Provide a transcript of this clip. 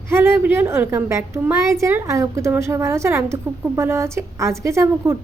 Hello everyone, welcome back to my channel. I hope কি তোমরা সবাই ভালো আছো আর আমি তো খুব খুব ভালো আছি। আজকে যাবো ঘুরতে।